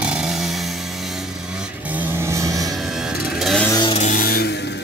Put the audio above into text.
(no speech)